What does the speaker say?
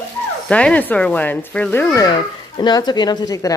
Dinosaur ones for Lulu. No, it's okay. You don't have to take that out.